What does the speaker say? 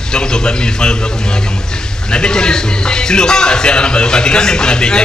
Ntango toba 1000 francs, yobakomonaki yango te. Nabetaki solo sindo okasera na bayokaki nga nde moto nabetaki.